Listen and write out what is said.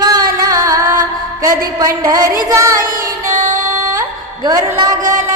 कधी पंढरी जाईन, घर लागल.